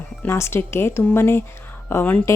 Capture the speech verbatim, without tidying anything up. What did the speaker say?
ನಾಷ್ಟಕ್ಕೆ ತುಂಬಾ one time.